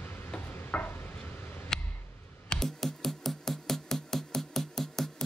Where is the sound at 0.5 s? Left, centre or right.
Left.